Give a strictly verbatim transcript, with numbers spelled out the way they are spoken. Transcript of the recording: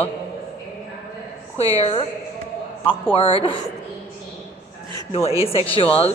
Queer, awkward, no, asexual.